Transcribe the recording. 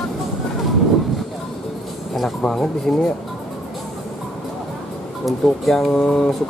Enak banget di sini ya. Untuk yang suka.